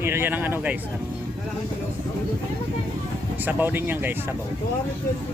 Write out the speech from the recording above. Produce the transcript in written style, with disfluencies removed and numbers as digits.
Area ng ano guys, ang sabaw din yan guys, sabaw.